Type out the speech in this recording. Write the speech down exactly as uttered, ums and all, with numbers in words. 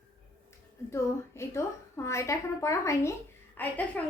তো এই তো, এটা এখনো পরা হয়নি। আর এটার সঙ্গে।